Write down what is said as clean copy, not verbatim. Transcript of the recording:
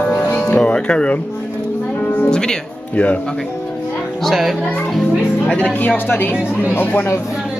All right, carry on. It's a video? Yeah. Okay. So, I did a keyhole study of one of